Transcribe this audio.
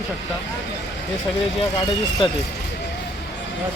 शकता, हे सगळे ज्या गाड्या दिसतात ते या.